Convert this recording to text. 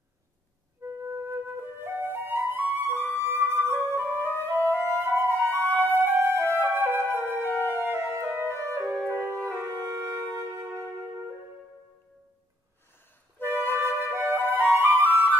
(no speech)